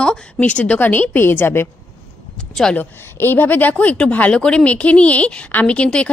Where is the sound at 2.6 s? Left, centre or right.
Centre.